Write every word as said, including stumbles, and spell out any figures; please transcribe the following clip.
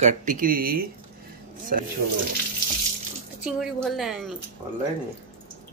କାଟିକିରି ଶୁଣ। ଚିଙ୍ଗୁଡ଼ି ଭଲ ଲାଗେନି। ଭଲ ଲାଗେନି।